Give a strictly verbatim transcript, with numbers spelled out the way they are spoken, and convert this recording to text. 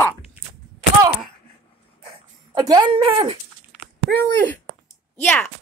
Oh! Again, man? Really? Yeah.